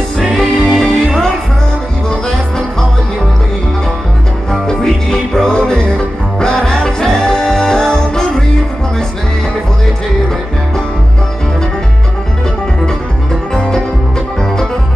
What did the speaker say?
See, run from the evil that's been calling you and me. If we keep rolling right out of town, we'll reach the promised land before they tear it down.